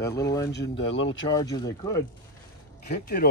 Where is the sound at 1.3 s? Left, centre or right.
Centre.